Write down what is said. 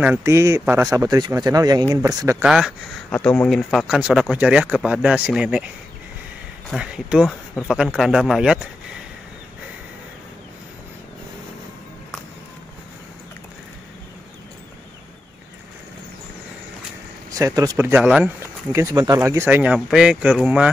Nanti para sahabat Rizkuna Channel yang ingin bersedekah atau menginfakkan sedekah jariah kepada si nenek. Nah, itu merupakan keranda mayat. Saya terus berjalan, mungkin sebentar lagi saya nyampe ke rumah.